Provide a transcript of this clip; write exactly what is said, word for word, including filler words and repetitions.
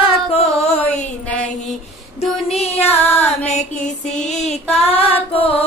कोई नहीं, दुनिया में किसी का।